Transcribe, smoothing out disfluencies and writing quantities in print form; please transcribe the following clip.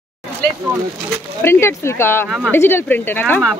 Printed Chilika? Digital print. ஆமா.